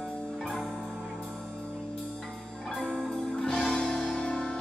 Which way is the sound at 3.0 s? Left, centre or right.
Centre.